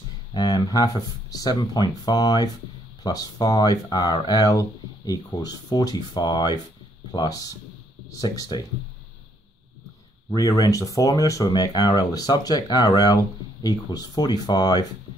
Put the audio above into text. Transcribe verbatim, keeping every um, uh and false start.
Um, half of seven point five plus five R L equals forty-five plus sixty. Rearrange the formula so we make R L the subject. R L equals forty-five.